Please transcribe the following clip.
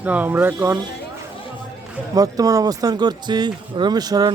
না, আমরা এখন বর্তমান অবস্থান করছি রমেশ্বর।